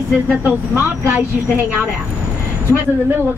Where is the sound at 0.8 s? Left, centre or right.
Right.